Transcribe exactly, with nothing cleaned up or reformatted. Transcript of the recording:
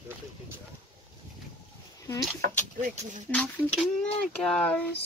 Hmm? Nothing in there, guys.